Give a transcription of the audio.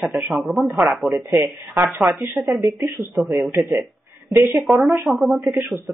হাজার সংক্রমণ ধরা পড়েছে আর 36,000 ব্যক্তি সুস্থ হয়ে উঠেছে। দেশে করোনা সংক্রমণ থেকে সুস্থ।